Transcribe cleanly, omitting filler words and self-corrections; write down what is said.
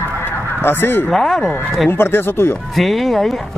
¿Ah, sí? Claro. ¿Un partidazo tuyo? Sí, ahí.